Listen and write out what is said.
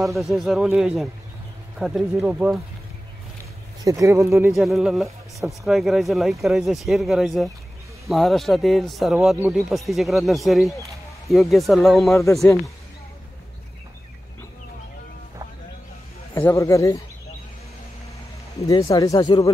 मार्गदर्शन, सर्व नियोजन, खात्रीची रोपं. शेतकरी बंधूंनी चॅनलला सबस्क्राईब करायचं, लाईक करायचं, शेअर करायचं. महाराष्ट्रातील सर्वात मोठी 35 एकरात नर्सरी, योग्य सल्ला व मार्गदर्शन. अशा प्रकारे जे 750 रुपये.